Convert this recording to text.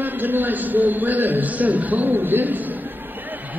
To nice warm weather. It's so cold, yes?